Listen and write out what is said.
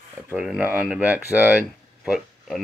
I put a nut on the back side, put a